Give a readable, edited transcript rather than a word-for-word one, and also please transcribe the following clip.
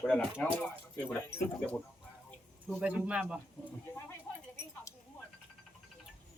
บ่ได้ละเงาเดี๋ยวบ่ได้เดี๋ยวบ่ ถูไปถูมาบ่